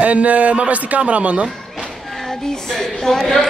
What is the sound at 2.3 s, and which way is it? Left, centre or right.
Speech, centre.